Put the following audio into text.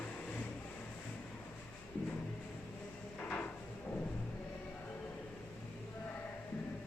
(no speech)